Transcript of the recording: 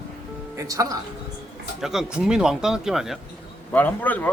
괜찮아. 약간 국민 왕따 느낌 아니야? 말 함부로 하지 마.